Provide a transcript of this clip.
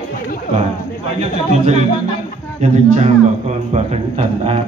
Và nhân danh Cha và Con và Thánh Thần. Amen.